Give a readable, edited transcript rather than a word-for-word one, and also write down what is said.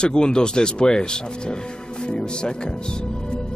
Segundos después,